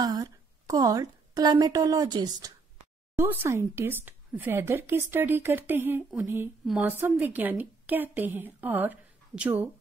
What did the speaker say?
Are called climatologist. जो scientist weather की study करते हैं उन्हें मौसम वैज्ञानिक कहते हैं और जो